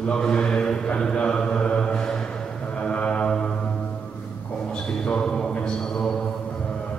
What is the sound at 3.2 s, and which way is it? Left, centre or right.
Music, centre.